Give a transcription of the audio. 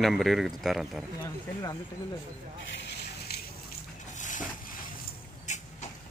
Number இருக்குது, தரேன் தரேன். செல்லில், அந்த செல்லில் இருக்குது.